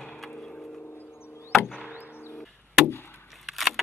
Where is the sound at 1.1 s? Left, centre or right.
Left.